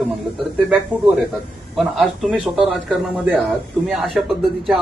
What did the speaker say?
म्हणलं तर ते बॅकफूटवर येतात. पण आज तुम्ही स्वतः राजकारणामध्ये आहात, तुम्ही अशा पद्धतीच्या.